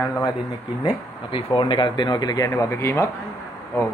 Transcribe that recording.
ළමයි දෙන්නෙක් ඉන්නේ. අපි ෆෝන් එකක් දෙනවා කියලා කියන්නේ වගකීමක්. ඔව්.